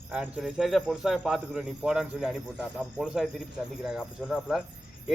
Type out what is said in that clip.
அப்படின்னு சொல்லி, சரிடா பொலுசாயை பார்த்துக்கிறோம் நீ போடான்னு சொல்லி அனுப்பி விட்டாப்ல. அப்போ பொலுசாயை திருப்பி சந்திக்கிறாங்க. அப்போ சொல்கிறாப்புல,